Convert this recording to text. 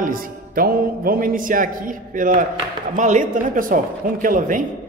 Então vamos iniciar aqui pela maleta, né, pessoal? Como que ela vem?